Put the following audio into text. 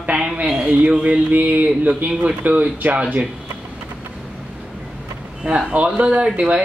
Time you will be looking for to charge it. Although the device